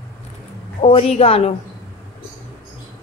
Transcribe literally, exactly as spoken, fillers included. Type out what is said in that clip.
Oregano.